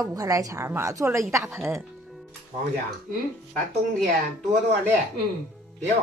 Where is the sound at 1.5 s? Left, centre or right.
Right.